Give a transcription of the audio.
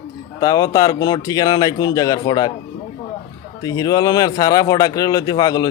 তাও তার কোনো ঠিকানা নাই কোন জায়গার প্রোডাক্ট। তুই হিরো আলমের সারা প্রোডাক্টের লইতে পাগল।